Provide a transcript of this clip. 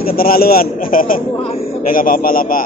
Keterlaluan. Ya nggak apa-apa lah Pak.